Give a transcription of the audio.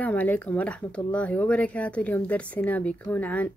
السلام عليكم ورحمة الله وبركاته. اليوم درسنا بيكون عن.